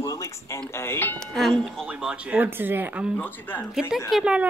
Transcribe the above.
Swirlix and a Holly Machamp. What is it? Not too bad. Get the camera.